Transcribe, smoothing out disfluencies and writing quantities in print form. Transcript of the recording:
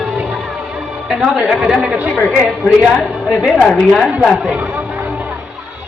Another academic achiever is Rian Rivera Rian Blessing.